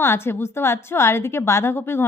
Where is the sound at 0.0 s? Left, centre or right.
Left.